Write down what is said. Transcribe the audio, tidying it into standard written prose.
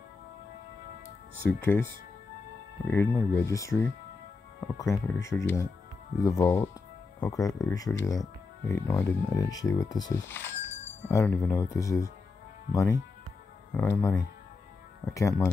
Suitcase. Here's my registry. Oh crap, I already showed you that. Here's the vault. Oh crap, I already showed you that. Wait, no, I didn't. I didn't show you what this is. I don't even know what this is. Money? How do I have money? I can't money.